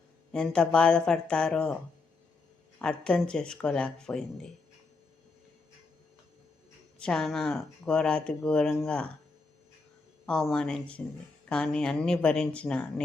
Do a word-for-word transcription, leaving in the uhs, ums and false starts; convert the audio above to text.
ఎంత బాధపడతారో అర్థం చేసుకోలేకపోయింది. చాలా ఘోరాతి ఘోరంగా అవమానించింది. కానీ అన్నీ భరించిన.